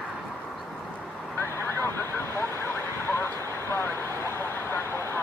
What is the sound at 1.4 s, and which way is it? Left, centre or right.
Vehicle, left.